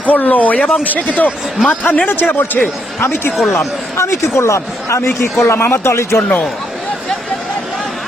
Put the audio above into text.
করলো এবং সে কিন্তু মাথা নেড়ে চেড়ে বলছে, আমি কি করলাম, আমি কি করলাম, আমি কি করলাম আমার দলের জন্য।